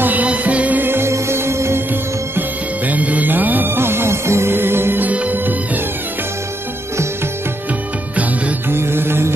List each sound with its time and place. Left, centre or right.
0.0 s music: right
0.8 s music: right
2.9 s music: right
5.0 s music: right
8.6 s music: right